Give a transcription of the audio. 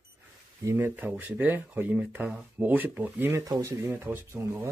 2m 50에 거의 2m 뭐 50, 뭐 2m 50, 2m 50 정도가.